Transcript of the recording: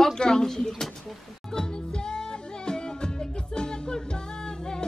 Girl.